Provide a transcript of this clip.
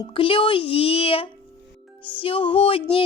Клює. Сьогодні.